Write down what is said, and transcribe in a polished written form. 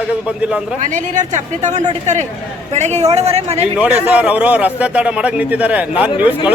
ಬಂದಿಲ್ಲ ಅಂದ್ರೆ? ಮನೇಲಿರೋರು ಚಪ್ಪಲಿ ತಗೊಂಡು ಹೊಡಿತಾರೆ. ಬೆಳಗ್ಗೆ 7:30 ಮನೆ. ಈಗ ನೋಡಿ ಸರ್, ಅವರು ರಸ್ತೆ ತಡೆ ಮಾಡಕ್ ನಿಂತಿದ್ದಾರೆ. ನಾನು ನ್ಯೂಸ್.